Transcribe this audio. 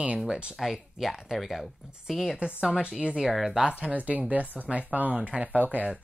Which yeah, there we go. See, this is so much easier. Last time I was doing this with my phone, trying to focus.